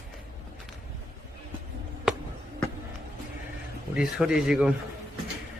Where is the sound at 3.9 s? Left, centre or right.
Centre.